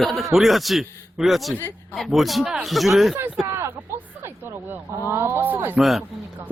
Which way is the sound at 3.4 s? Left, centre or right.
Right.